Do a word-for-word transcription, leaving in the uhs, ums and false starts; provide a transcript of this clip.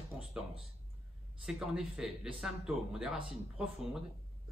Circonstances, c'est qu'en effet, les symptômes ont des racines profondes.